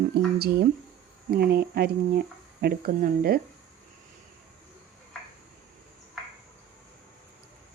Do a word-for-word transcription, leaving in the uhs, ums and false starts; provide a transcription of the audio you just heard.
ഇഞ്ചിയും ഇങ്ങനെ അരിഞ്ഞ് എടുക്കുന്നുണ്ട്.